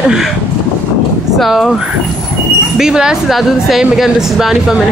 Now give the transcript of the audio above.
So be blessed as I do the same. Again, this is Brownie from.